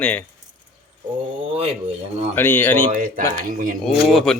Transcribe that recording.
นี่ โอ้ย เบอร์หยังเนาะ อันนี้ โอ้ย ตายังบ่เห็น โอ้ เพิ่น